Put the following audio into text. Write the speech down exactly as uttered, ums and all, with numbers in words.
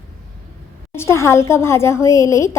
পেঁয়াজটা হালকা ভাজা হয়ে এলেই।